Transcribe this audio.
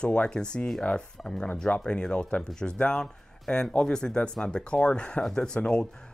So I can see if I'm gonna drop any of those temperatures down. And obviously that's not the card, that's an old